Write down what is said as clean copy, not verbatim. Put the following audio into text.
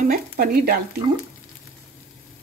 मैं पनीर डालती हूँ।